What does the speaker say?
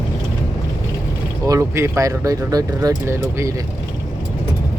โอ้ลูกพี่ไประเดยระเดยระเดยเลยลูกพี่นี่